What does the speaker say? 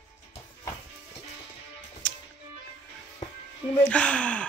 You made.